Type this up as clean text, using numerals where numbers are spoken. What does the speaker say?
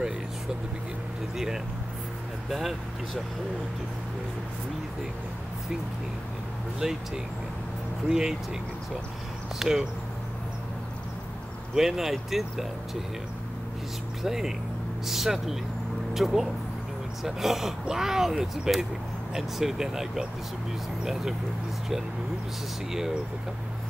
Phrase from the beginning to the end. And that is a whole different way of breathing and thinking and relating and creating and so on. So when I did that to him, his playing suddenly took off, and said, oh, wow, that's amazing. And so then I got this amusing letter from this gentleman who was the CEO of a company.